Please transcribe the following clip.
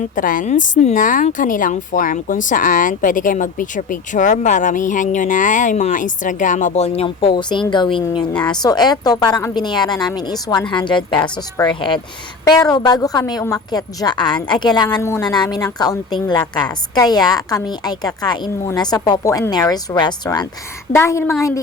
Entrance ng kanilang farm kung saan pwede kayo mag-picture-picture, paramihan nyo na yung mga Instagrammable nyong posing, gawin nyo na. So eto, parang ang binayaran namin is 100 pesos per head. Pero bago kami umakyat dyan, ay kailangan muna namin ng kaunting lakas. Kaya kami ay kakain muna sa Popo and Neris Restaurant. Dahil mga hindi